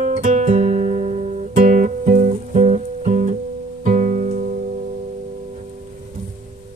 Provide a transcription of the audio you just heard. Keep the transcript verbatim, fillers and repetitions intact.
(no speech)